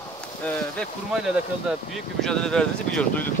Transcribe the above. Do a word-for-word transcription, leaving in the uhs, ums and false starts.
Ee, ve kurumayla alakalı da büyük bir mücadele verdiğinizi biliyoruz, duyduk.